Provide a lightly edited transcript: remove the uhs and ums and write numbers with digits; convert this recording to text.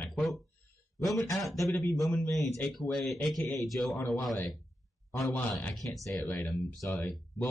I quote, Roman at WWE Roman Reigns, aka Joe Anoa'i. I can't say it right, I'm sorry.